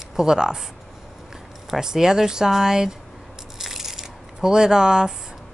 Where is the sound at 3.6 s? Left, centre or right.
Centre.